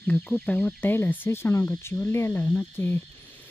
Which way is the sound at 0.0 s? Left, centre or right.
Centre.